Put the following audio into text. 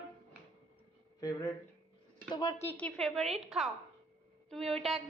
Favourite. তোমার কি কি ফেভারিট খাও তুমি ওইটা।